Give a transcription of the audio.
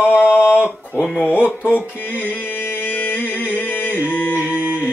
この時。